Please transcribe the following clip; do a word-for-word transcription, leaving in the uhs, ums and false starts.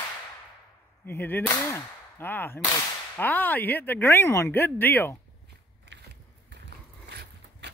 You hit it again. Ah, ah, you hit the green one. Good deal.